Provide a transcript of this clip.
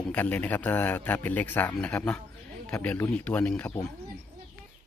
กันเลยนะครับ ถ้าเป็นเลข 3 นะครับเนาะ ครับ เดี๋ยวลุ้นอีกตัวหนึ่งครับผม